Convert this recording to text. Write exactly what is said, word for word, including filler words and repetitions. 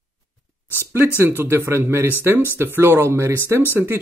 splits into different meristems, the floral meristems, and each